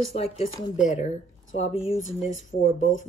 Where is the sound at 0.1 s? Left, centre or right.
Centre.